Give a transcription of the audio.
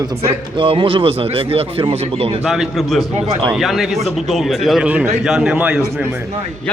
А може, ви знаєте, як фірма забудовника? Навіть приблизно не знаю. Я не від забудовника. Я розумію. Я не маю з ними. Я